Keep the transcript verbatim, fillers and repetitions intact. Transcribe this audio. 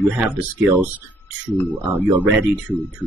You have the skills to, uh, you're ready to, to.